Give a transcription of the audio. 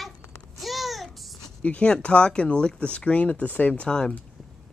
You can't talk and lick the screen at the same time.